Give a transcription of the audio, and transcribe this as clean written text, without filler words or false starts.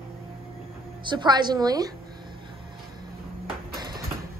Surprisingly.